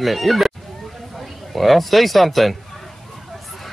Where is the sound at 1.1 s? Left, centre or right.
Centre.